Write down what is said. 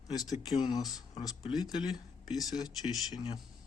Ось такі у нас розпилителі після чищення.